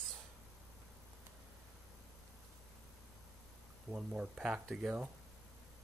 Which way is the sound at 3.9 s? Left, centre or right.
Centre.